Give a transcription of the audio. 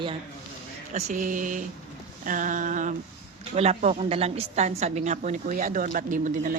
Kasi wala po akong dalang stand. Sabi nga po ni Kuya Ador, ba't di mo dinala